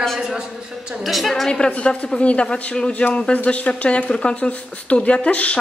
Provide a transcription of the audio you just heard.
Doświadczenie. Generalnie pracodawcy powinni dawać ludziom bez doświadczenia, którzy kończą studia, też.